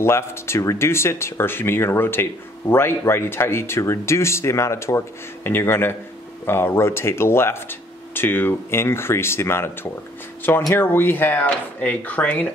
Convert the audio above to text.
Left to reduce it, or excuse me, you're going to rotate right, righty-tighty to reduce the amount of torque, and you're going to rotate left to increase the amount of torque. So on here we have a crane.